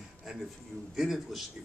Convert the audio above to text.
And if you did it, if